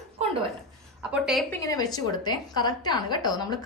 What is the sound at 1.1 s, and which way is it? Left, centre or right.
A woman's voice, centre.